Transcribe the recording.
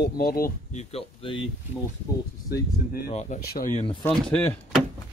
Model, you've got the more sporty seats in here. Right, let's show you in the front here.